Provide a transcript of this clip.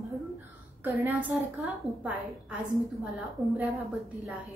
म्हणून करण्यासारखा उपाय आज मी तुम्हाला उंबऱ्याबाबत दिला आहे.